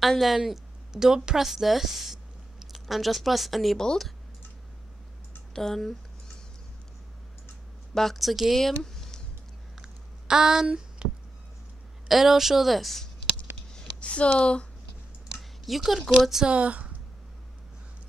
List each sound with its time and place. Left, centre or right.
0.0 s speech: centre
3.7 s speech: centre
5.5 s speech: centre
7.9 s speech: centre
9.8 s a sound: centre
12.1 s speech: centre
13.7 s a sound: left
15.6 s speech: centre
16.4 s speech: right